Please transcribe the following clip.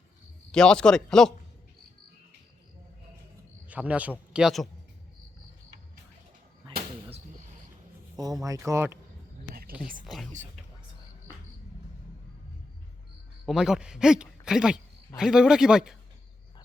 কে আওয়াজ করে? হ্যালো, সামনে আসো, কে আছো? ও মাই গড, ও মাই গড, এই খালিদ ভাই, খালিদ ভাই, ওটা কি ভাই?